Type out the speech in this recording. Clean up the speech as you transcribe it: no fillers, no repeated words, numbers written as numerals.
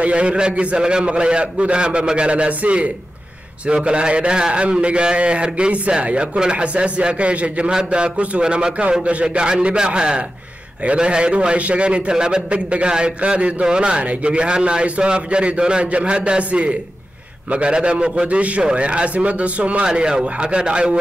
Ayaa hiraagiisa laga maqlayaa guud ahaanba magaaladaasi. Sidoo kale hay-adaha amniga ee Hargeysa ayaa kulan xasaasi ah ka yeeshay jamhadda ku sugan ama ka howlgashay Gacan Libaaxa, iyadoo hay-aduhu ay sheegeen in tallaabo deg deg ah ay qaadi doonaan, ay gebi ahaana ay soo afjari doonaan jamhaddaasi. Magaalada Muqdisho ee caasimada Soomaaliya waxaa ka dhacay.